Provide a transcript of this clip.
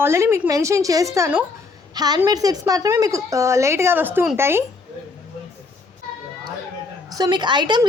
Already మీకు mention చేస్తాను. Handmade sets మాత్రమే మీకు లేట్గా వస్తూ ఉంటాయి. సో మీకు ఐటమ్.